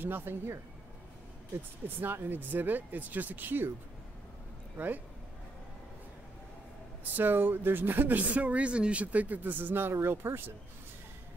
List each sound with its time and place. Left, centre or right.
0.0 s speech: right
2.0 s speech: right
4.7 s speech: right
7.2 s speech: right